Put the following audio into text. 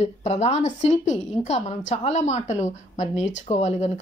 ప్రధాన శిల్పి. ఇంకా మనం చాలా మాటలు మరి నేర్చుకోవాలి కనుక.